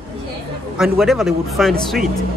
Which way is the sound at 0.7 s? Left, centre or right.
Centre.